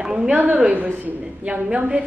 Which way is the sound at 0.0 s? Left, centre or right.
Centre.